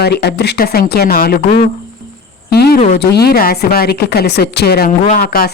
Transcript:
వారి అదృష్ట సంఖ్య 4. ఈ రోజు ఈ రాశి వారికి కలిసొచ్చే రంగు ఆకాశ.